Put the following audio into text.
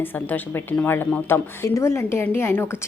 సంతోషపెట్టిన వాళ్ళం అవుతాం. ఎందువల్ల అంటే అండి, ఆయన ఒక